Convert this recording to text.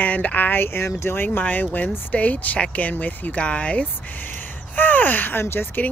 And I am doing my Wednesday check-in with you guys. I'm just getting